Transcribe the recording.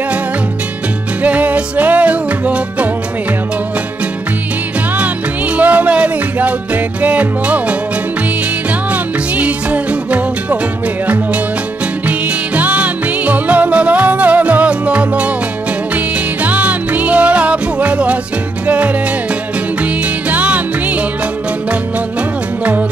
Que se jugó con mi amor. Vida mía. No me diga usted que no. Vida mía. Si se jugó con mi amor. Vida mía. No, no, no, no, no, no, no, no. Vida mía. No la puedo así querer. Vida mía. No, no, no, no, no, no, no.